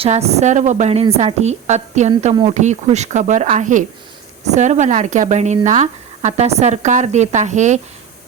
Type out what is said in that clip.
सर्व बहिणींसाठी अत्यंत मोठी खुशखबर आहे. सर्व लाडक्या बहिणींना आता सरकार देत आहे.